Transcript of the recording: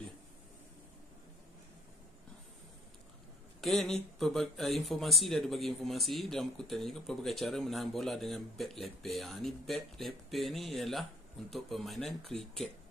Okey, ni informasi, dia ada bagi informasi dalam buku teks ni juga, pelbagai cara menahan bola dengan bat leper. Ni bat leper ni ialah untuk permainan kriket.